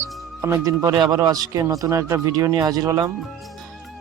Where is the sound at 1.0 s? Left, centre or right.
Right.